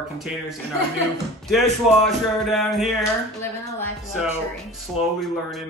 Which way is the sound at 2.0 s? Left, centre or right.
Centre.